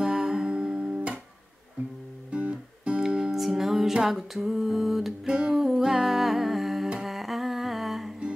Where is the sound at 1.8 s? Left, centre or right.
Right.